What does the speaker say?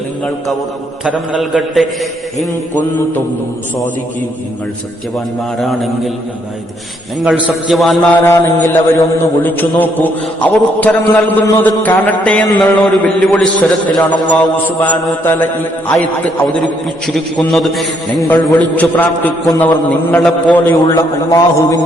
നിങ്ങൾക്കവർ ഉത്തരം നൽകട്ടെ. ഇൻ കുന്തും സ്വാദിഖീൻ, നിങ്ങൾ സത്യവാൻമാരാണെങ്കിൽ, അതായത് നിങ്ങൾ സത്യവാൻമാരാണെങ്കിൽ അവരൊന്ന് വിളിച്ചു നോക്കൂ, അവർ ഉത്തരം നൽകുന്നത് കാണട്ടെ എന്നുള്ള ഒരു വെല്ലുവിളി സ്വരത്തിലാണ് അല്ലാഹു സുബ്ഹാനഹു വ തആല ഈ ആയത്ത് അവതരിപ്പിച്ചിരിക്കുന്നത്. നിങ്ങൾ വിളിച്ചു പ്രാർത്ഥിക്കുന്നവർ നിങ്ങളെപ്പോലെയുള്ള അള്ളാഹുവിന്റെ